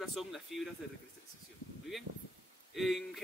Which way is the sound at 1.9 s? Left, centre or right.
Centre.